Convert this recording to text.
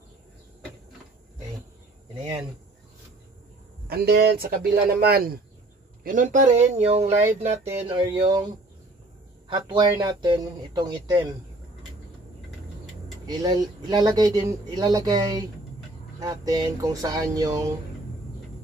Okay, yun na yan. And then, sa kabila naman, ganun pa rin yung live natin or yung hot wire natin, itong itim. Ilalagay natin kung saan yung